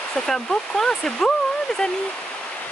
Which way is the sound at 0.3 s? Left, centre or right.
Centre.